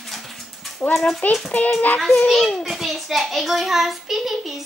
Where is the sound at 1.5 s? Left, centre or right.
Left.